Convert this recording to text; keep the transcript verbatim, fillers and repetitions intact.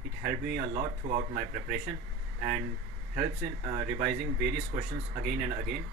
It helped me a lot throughout my preparation and helps in uh, revising various questions again and again.